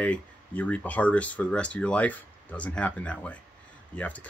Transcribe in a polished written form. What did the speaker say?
You reap a harvest for the rest of your life. Doesn't happen that way. You have to